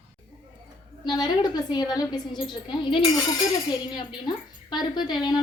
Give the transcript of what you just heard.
நான் விறகடுப்பில் செய்கிறதால இப்படி செஞ்சிட்ருக்கேன். இதே நீங்கள் குக்கரில் செய்கிறீங்க அப்படின்னா பருப்பு தேவையான.